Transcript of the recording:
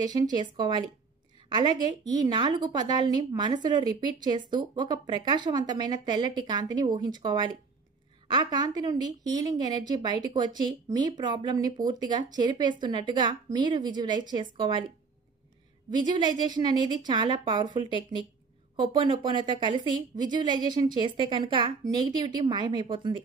చేసుకోవాలి. అలాగే ఈ 4 పదాలని మనసులో రిపీట్ చేస్తూ ఒక ప్రకాశవంతమైన తెల్లటి కాంతిని ఊహించుకోవాలి. ఆ కాంతి నుండి హీలింగ్ ఎనర్జీ బయటకు వచ్చి మీ ప్రాబ్లంని పూర్తిగా చెరిపేస్తున్నట్టుగా మీరు విజువలైజ్ చేసుకోవాలి. విజువలైజేషన్ అనేది చాలా పవర్ఫుల్ టెక్నిక్. హోపోనోపోనోతో కలిసి విజువలైజేషన్ చేస్తే కనుక నెగిటివిటీ మాయమైపోతుంది.